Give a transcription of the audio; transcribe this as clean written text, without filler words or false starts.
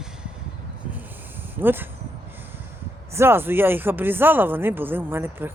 От зразу я їх обрізала, вони були у мене.